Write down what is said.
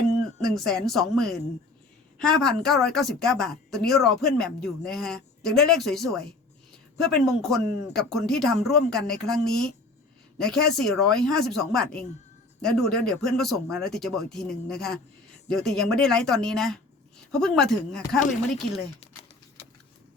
125,999 บาท ตอนนี้รอเพื่อนแหม่มอยู่นะฮะอยากได้เลขสวยๆ เพื่อเป็นมงคลกับคนที่ทำร่วมกันในครั้งนี้ นะแค่ 452 บาทเองแล้วดูเดี๋ยวเพื่อนก็ส่งมาแล้วติจะบอกอีกทีหนึ่งนะคะ เดี๋ยวติยังไม่ได้ไลฟ์ตอนนี้นะเพราะเพิ่งมาถึงอะข้าวยังไม่ได้กินเลย